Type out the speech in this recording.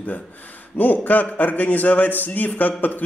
Ну, как организовать слив, как подключить.